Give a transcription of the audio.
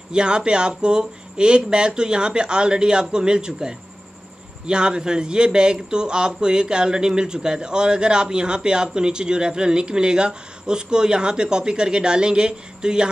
यहाँ पे आपको एक बैग तो यहाँ पे ऑलरेडी आपको मिल चुका है। यहाँ पे फ्रेंड्स ये बैग तो आपको एक ऑलरेडी मिल चुका है। और अगर आप यहाँ पे आपको नीचे जो रेफरल लिंक मिलेगा उसको यहाँ पे कॉपी करके डालेंगे तो यहाँ।